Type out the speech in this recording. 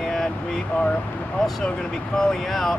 And we are also going to be calling out.